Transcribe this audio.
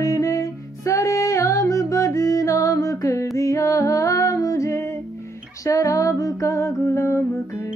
ने सरेआम बदनाम कर दिया मुझे, शराब का गुलाम कर।